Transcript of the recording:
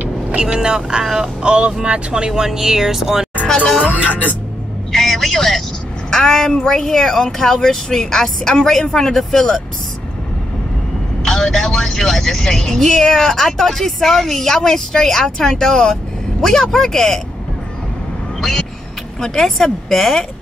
Even though all of my 21 years on. Hello? Hey, where you at? I'm right here on Calvert Street. I'm right in front of the Phillips. Oh, that was you I just seen. Yeah, I thought you saw me. Y'all went straight. I turned off. Where y'all park at? Well, that's a bet.